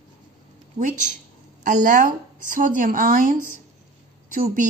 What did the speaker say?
which allow sodium ions to be